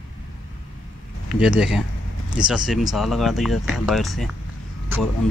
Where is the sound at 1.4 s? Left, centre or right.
Centre.